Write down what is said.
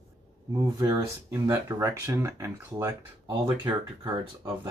Move Varys in that direction and collect all the character cards of the